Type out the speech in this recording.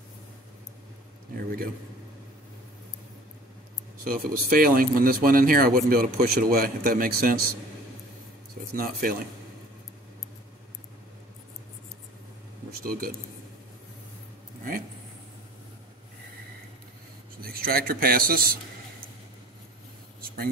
There we go. So if it was failing, when this went in here, I wouldn't be able to push it away, if that makes sense. So it's not failing. We're still good. All right. So the extractor passes. Spring